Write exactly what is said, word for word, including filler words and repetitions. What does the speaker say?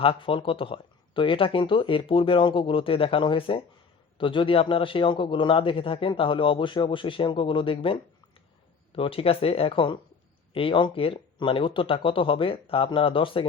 ভাগফল কত হয়। তো এটা কিন্তু এর পূর্বের অঙ্কগুলোতে দেখানো হয়েছে। তো যদি আপনারা সেই অঙ্কগুলো না দেখে থাকেন তাহলে অবশ্যই অবশ্যই সেই অঙ্কগুলো দেখবেন। তো ঠিক আছে, এখন এই অঙ্কের মানে উত্তরটা কত হবে তা আপনারা দশ সেকেন্ড।